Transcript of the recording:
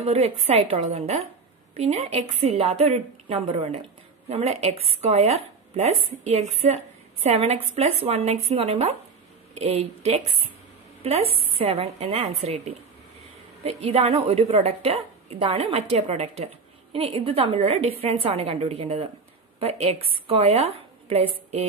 വെറും എക്സ് ആയിട്ടുള്ളതുണ്ട്, പിന്നെ എക്സ് ഇല്ലാത്ത ഒരു നമ്പറും ഉണ്ട്. നമ്മൾ x square plus x 7x plus 1x എന്ന് പറയുമ്പോൾ 8x plus 7 എന്ന ആൻസർ കിട്ടി. അപ്പൊ ഇതാണ് ഒരു പ്രൊഡക്റ്റ്, ഇതാണ് മറ്റേ പ്രൊഡക്റ്റ്. ഇനി ഇത് തമ്മിലുള്ള ഡിഫറൻസ് ആണ് കണ്ടുപിടിക്കേണ്ടത്. അപ്പൊ x square plus